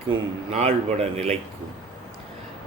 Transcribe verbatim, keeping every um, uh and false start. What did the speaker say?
நாள்பட நிலைக்கும்.